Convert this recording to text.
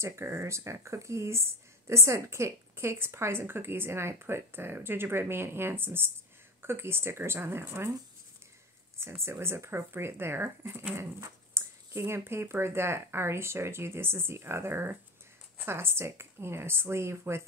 Stickers, got cookies. This said cakes, pies, and cookies, and I put the gingerbread man and some cookie stickers on that one, since it was appropriate there. And gingham paper that I already showed you. This is the other plastic, you know, sleeve with